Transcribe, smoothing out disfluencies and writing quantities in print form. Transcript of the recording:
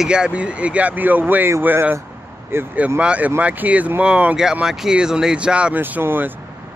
It got be a way where if my kids' mom got my kids on their job insurance,